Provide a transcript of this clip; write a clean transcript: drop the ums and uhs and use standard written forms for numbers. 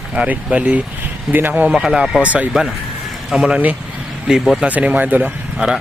Ari, bali, hindi na ako makalapaw sa iban, ah. Amo lang ni, libot na sini, mga idol, oh. Ara.